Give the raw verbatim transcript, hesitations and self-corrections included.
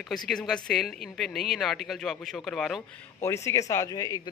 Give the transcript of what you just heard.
किसी किस्म का सेल इन पे नहीं है। इन आर्टिकल जो आपको शो करवा रहा हूँ। और इसी के साथ जो है एक दो।